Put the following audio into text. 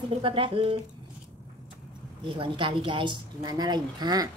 Berupa perahu. Ih, wangi kali guys. Gimana lah ini? Ha?